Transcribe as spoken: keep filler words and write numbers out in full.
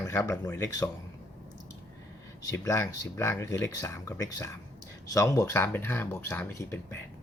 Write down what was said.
นะครับหลักหน่วยเลขสอง สิบล่างสิบล่างก็คือเลขสามกับเลขสาม สองบวกสามเป็นห้าบวกสามอีกทีเป็นแปด